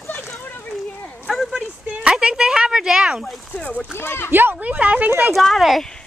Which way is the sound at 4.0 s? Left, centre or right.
Left.